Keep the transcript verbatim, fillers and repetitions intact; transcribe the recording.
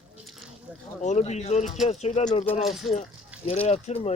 Onu bir yüz on ikiye söylen, oradan alsın ya. Yere yatırma.